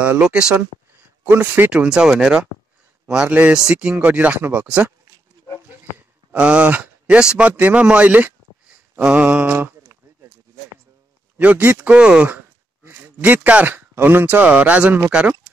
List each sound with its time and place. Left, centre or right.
0.2 s a man's voice: centre
6.3 s a man's voice: centre
11.3 s a man's voice: centre